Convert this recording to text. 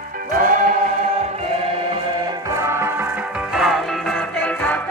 Kami merdeka.